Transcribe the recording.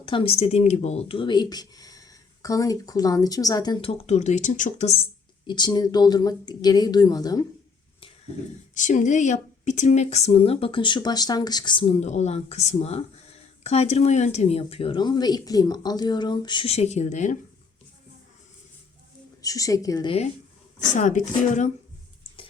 Tam istediğim gibi oldu ve ip kalın ip kullandığı için zaten tok durduğu için çok da içini doldurmak gereği duymadım. Şimdi bitirme kısmını bakın şu başlangıç kısmında olan kısma kaydırma yöntemi yapıyorum ve ipliğimi alıyorum şu şekilde. Şu şekilde sabitliyorum.